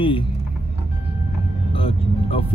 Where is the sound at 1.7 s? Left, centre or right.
Centre.